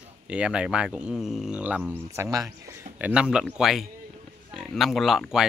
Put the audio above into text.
Thì em này mai cũng làm sáng mai. 5 lợn quay, 5 con lợn quay.